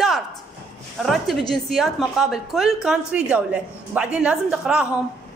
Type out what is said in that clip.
Start. نرتب الجنسيات مقابل كل country دولة، وبعدين لازم تقراهم.